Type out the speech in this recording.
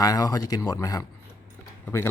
นะครับว่าเขาจะกินหมดไหมครับ เป็น